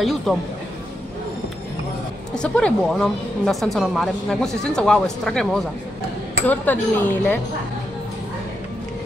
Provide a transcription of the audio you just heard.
Aiuto! Il sapore è buono, abbastanza normale. La consistenza, wow, è stracremosa. Torta di mele.